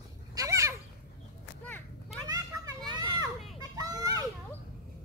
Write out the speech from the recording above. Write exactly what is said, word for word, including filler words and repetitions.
អាណាមកណាខំមកមកជួយ។